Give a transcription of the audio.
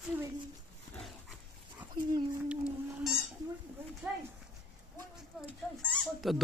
तऽ।